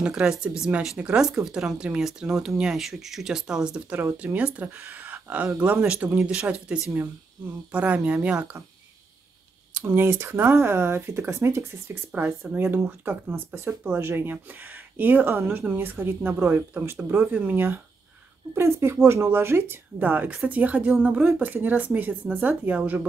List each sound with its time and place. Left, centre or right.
0.0 s speech: centre
3.9 s speech: right
9.8 s speech: right
17.1 s speech: right
18.6 s speech: right
20.0 s speech: right